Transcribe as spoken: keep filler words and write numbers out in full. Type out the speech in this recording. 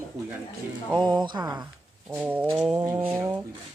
คุยกันอีกที โอ้ค่ะ โอ้ อยู่ที่เราคุยกัน